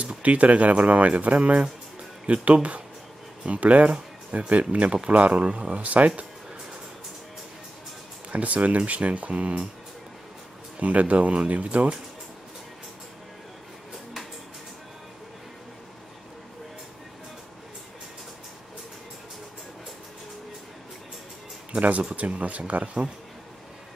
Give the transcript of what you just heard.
Twitter, care vorbeam mai devreme, YouTube, un player, bine popularul site. Haideți să vedem și noi cum redă unul din videouri. Durează puțin până se încarcă.